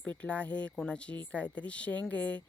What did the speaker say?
पिठलं आहे, कोणाची काहीतरी शेंग आहे.